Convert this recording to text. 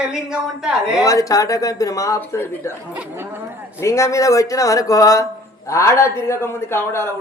లింగం ఉంటా. అది టాటా కంపెనీ మా ఆపుతుంది బిడ్డ. లింగం మీద వచ్చినాం అనుకో, ఆడ తిరగక ముందు కావడాల.